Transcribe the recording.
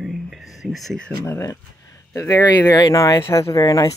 You can see some of it. But very, very nice. Has a very nice